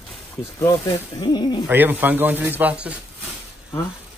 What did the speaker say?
His closet. Are you having fun going through these boxes? Huh?